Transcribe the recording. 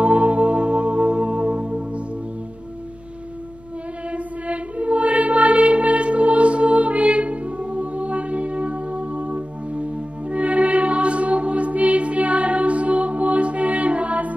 El Señor manifestó su victoria, reveló su justicia a los ojos de las